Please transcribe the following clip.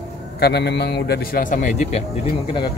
Karena memang udah disilang sama Egypt ya, jadi mungkin agak.